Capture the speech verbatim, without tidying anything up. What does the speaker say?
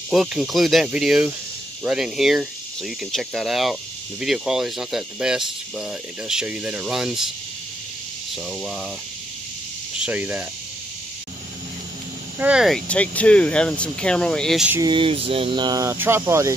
We'll conclude that video right in here, so you can check that out. The video quality is not that the best, but it does show you that it runs. So, uh, show you that. All right, take two. Having some camera issues and uh, tripod issues.